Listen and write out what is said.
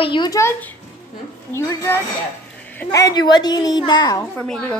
You judge? Hmm? You judge? Yeah. Andrew, what do you need now for me to go?